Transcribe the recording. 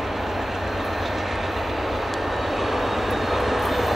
(no speech)